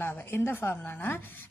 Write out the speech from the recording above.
எந்த ஃபார்முலானா,